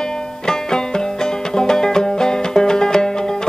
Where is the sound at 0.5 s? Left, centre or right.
Centre.